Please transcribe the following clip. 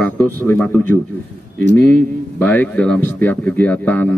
157. Ini baik dalam setiap kegiatan.